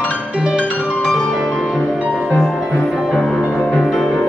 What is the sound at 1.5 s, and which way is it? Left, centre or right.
Music, centre.